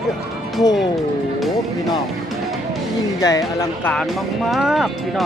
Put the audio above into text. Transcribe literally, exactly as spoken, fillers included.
โอ้โหพี่น้อง ยิ่งใหญ่อลังการมากๆพี่น้อง.